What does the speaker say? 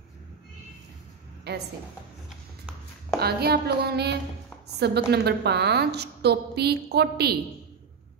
ऐसे। आगे आप लोगों ने सबक नंबर 5 टोपी कोटी।